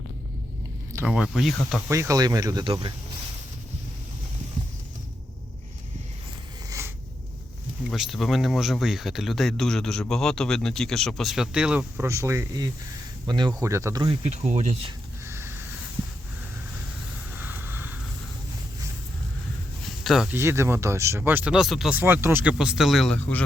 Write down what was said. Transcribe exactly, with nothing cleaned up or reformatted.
Трамвай поїхав. Так, поїхали і ми, люди добрі. Бачите, бо ми не можемо виїхати. Людей дуже-дуже багато, видно, тільки що посвятили, пройшли і вони уходять, а другі підходять. Так, їдемо далі. Бачите, у нас тут асфальт трошки постелили, вже.